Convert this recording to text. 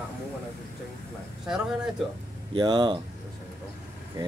Anakmu ana kucing. Nah, seroh enak itu. Ya. Terus seroh. Oke.